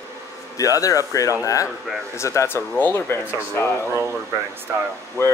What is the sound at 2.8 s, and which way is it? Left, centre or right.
Speech, left.